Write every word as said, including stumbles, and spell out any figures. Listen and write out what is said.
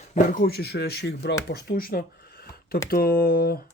Не враховуючи, що я ще їх брав поштучно. Тобто.